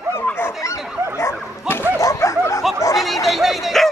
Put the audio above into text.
Hop, ide, ide, ide, ide.